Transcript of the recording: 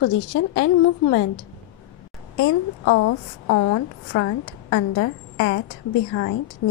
Position and movement. In, off, on, front, under, at, behind,